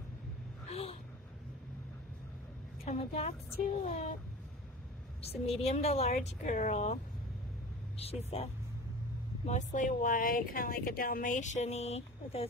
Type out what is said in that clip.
Come adopt Tulip. She's a medium to large girl. She's a mostly white, kind of like a Dalmatian-y with those.